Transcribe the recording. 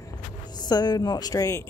So not straight.